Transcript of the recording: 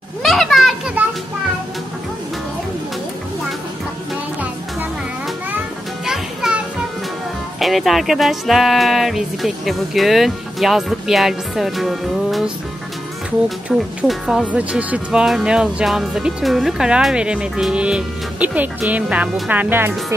Merhaba arkadaşlar. Bugün biz kıyafet bakmaya geldik ama ben çok güzel bir şey buldum. Evet arkadaşlar, biz İpek'le bugün yazlık bir elbise arıyoruz. Çok çok çok fazla çeşit var. Ne alacağımıza bir türlü karar veremedik. İpek'ciğim, ben bu pembe elbiseyi